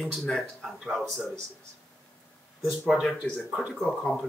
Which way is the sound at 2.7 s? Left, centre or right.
Centre.